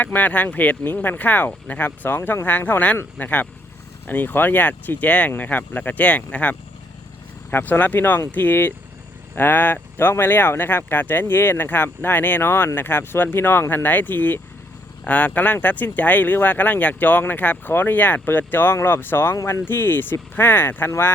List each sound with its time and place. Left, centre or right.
0.0 s speech: left
19.4 s speech: left
19.6 s speech: left